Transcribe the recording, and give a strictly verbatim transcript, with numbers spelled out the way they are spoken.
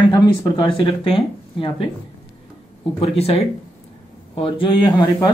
हम इस प्रकार से रखते हैं यहाँ पे ऊपर की साइड, और जो ये हमारे पास।